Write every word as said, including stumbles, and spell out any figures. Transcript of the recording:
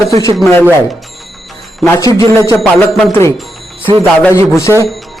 पारितोषिक मिळाले आहे. नाशिक जिल्ह्याचे पालकमंत्री श्री दादाजी भुसे.